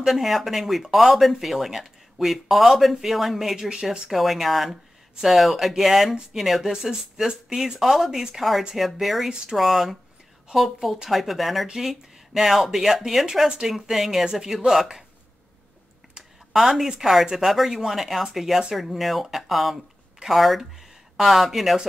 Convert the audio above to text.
Happening. We've all been feeling it. We've all been feeling major shifts going on. So again, you know, all of these cards have very strong, hopeful type of energy. Now, the interesting thing is, if you look on these cards, if ever you want to ask a yes or no card, so